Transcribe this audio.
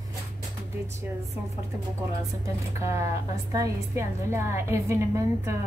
Deci sunt foarte bucuroasă pentru că ăsta este al doilea eveniment.